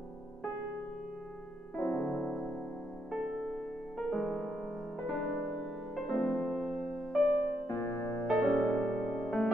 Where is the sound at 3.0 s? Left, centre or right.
Centre.